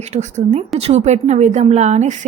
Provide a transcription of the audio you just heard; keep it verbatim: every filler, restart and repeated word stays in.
వస్తుంది. చూపెట్టిన విధంలానే.